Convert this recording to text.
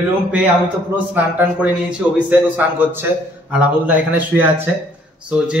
Room পেয়ে আমি তো পুরো স্নান টান করে নিয়েছি, অভিষেকও স্নান করছে, আর রাহুল দা এখানে শুয়ে আছে। সো যে